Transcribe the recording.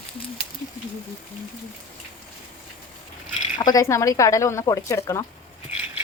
അപ്പോൾ ഗൈസ്, നമ്മൾ ഈ കടല ഒന്ന് പൊടിച്ചെടുക്കണം.